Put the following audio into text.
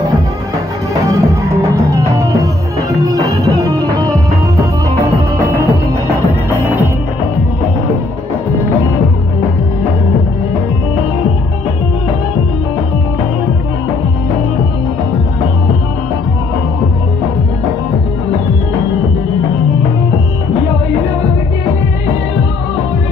Yaylı geliyor.